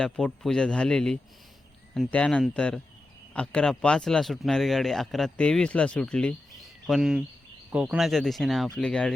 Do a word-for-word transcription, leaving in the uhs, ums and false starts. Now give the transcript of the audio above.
पोटपूजा झालेली आणि त्यानंतर अकरा पाचला सुटणारी गाडी अकरा तेवीसला सुटली, पण कोकणाच्या दिशेने आपली गाडी.